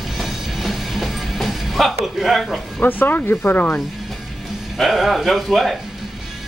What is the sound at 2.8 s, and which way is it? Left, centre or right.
Speech, left.